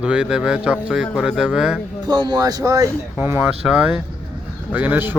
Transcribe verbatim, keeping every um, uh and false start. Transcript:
ধুয়ে দেবে, চকচকে করে দেবে। ফোম ওয়াশ হয়। ফোম ওয়াশ হয় ওখানে।